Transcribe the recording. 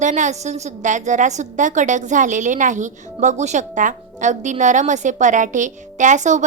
असून सुद्धा जरासुद्धा कडक झालेले नाही. बघू शकता, अगदी नरम असे पराठे. त्यासोबत.